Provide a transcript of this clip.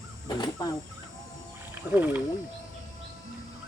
หรือเปล่า โอ้โห